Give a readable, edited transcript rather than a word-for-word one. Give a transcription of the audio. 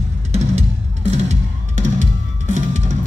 (no speech)